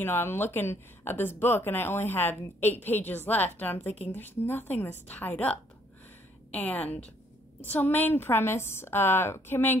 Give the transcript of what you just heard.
You know, I'm looking at this book and I only have 8 pages left, and I'm thinking there's nothing that's tied up. And so main premise, main